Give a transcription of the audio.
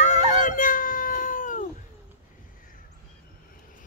Oh no!